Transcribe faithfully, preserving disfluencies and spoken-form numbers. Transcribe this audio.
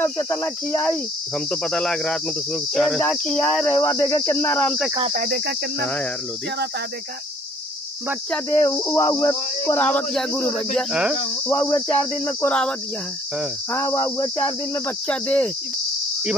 कितना खियाई। हम तो पता लाग रात में तो सुबह चार एक दा खियाए रहे, देखा कितना आराम से खाता है, देखा कितना। हाँ यार लोधी चराता है, देखा बच्चा दे हुआ हुआ कोरावत गया गुरु भैया। हाँ? हुआ हुआ चार दिन में कोरावत गया है। हाँ। हाँ, हुआ हुआ चार दिन में बच्चा दे।